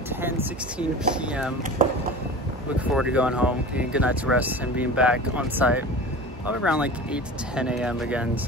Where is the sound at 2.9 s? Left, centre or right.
Centre.